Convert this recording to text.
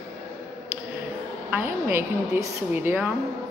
I am making this video.